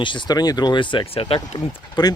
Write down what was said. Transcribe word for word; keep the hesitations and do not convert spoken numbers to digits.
Стороні другої секції. А так, в